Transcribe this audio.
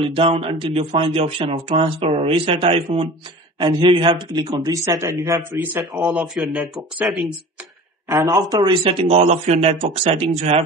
It down until you find the option of transfer or reset iPhone, and here you have to click on reset, and you have to reset all of your network settings. And after resetting all of your network settings, you have